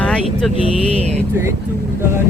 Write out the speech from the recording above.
아, 이쪽이. 이쪽으로다가.